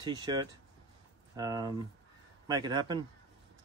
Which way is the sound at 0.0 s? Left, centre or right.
Centre.